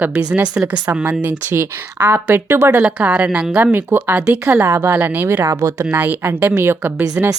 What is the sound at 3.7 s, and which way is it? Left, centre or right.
A woman's voice, right.